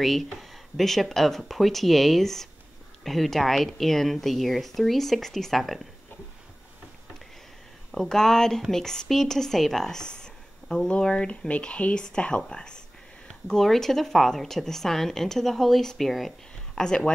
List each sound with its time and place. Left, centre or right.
0.0 s speech: centre
7.9 s speech: centre
16.8 s speech: centre